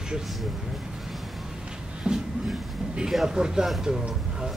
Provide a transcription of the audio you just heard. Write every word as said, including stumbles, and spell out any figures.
Associazione che ha portato a